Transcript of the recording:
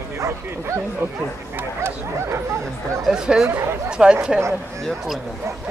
Okay. Es fehlen zwei Zähne. Я понял.